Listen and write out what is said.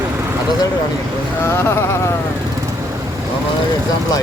മറ്റേ സൈഡ് കാണിക്കും. എക്സാമ്പിളായി.